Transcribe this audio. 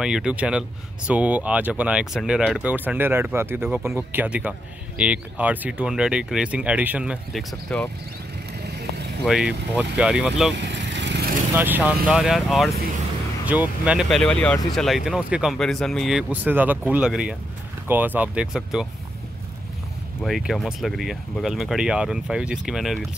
My YouTube channel. So आज अपन आए एक संडे राइड पे और संडे राइड पे आती है देखो अपन को क्या दिखा, एक RC 200 एक रेसिंग एडिशन में देख सकते हो आप। वही बहुत प्यारी, मतलब इतना शानदार यार RC। जो मैंने पहले वाली RC चलाई थी ना उसके कंपैरिजन में ये उससे ज़्यादा कूल लग रही है। कॉज आप देख सकते हो भाई क्या मस्त लग रही है। बगल में खड़ी है R15 जिसकी मैंने रील्स।